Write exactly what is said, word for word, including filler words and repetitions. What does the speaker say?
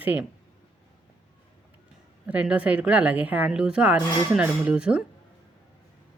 Same రెండో side కూడా అలాగే hand loose, arm loose, నడుము లూజు.